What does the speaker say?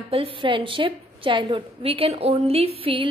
Friendship, childhood. We can only feel.